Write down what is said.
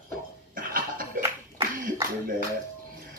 Udah.